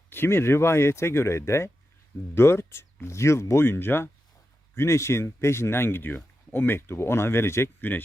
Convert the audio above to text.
Kimi rivayete göre de 4 yıl boyunca güneşin peşinden gidiyor. O mektubu ona verecek güneş.